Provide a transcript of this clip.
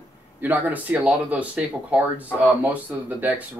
You're not going to see a lot of those staple cards. Most of the decks